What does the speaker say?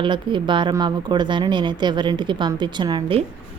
వాళ్ళకి భారం అవ్వకూడదని నేనైతే ఎవరింటికి పంపించనండి.